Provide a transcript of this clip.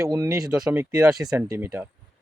19.83 centimetre.